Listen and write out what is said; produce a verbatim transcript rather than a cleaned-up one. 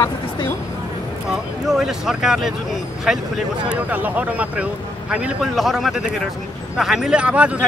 त्यस्तै हो। यो अहिले सरकारले जुन फाइल खोलेको छ एउटा लहरो मात्रै हो, हामीले पनि लहरो मात्रै देखिरहेको छौँ र हामीले आवाज उठाए।